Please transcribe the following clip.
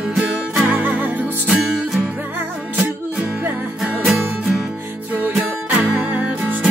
Your idols to the ground, to the ground. Throw your idols.